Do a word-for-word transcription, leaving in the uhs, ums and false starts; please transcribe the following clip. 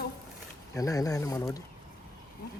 Yan na, yan na, yan na mga lodi.